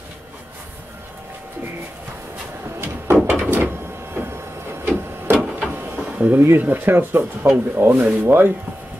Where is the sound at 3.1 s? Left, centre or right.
Right.